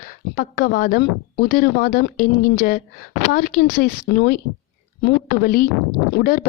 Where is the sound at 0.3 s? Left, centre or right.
Left.